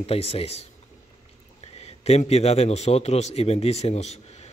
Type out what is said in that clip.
6. Ten piedad de nosotros y bendícenos.